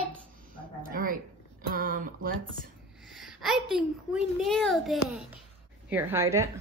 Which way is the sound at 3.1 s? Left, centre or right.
Centre.